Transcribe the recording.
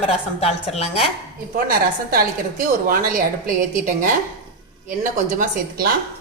ரசம் தாளிச்சிடலாங்க. இப்போ நான் ரசம் தாளிக்கிறதுக்கு ஒரு வாணலி அடுப்பில் ஏற்றிட்டேங்க. எண்ணெய் கொஞ்சமாக சேர்த்துக்கலாம்.